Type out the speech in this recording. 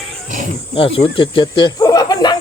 077 เด้ เพราะว่ามันนั่ง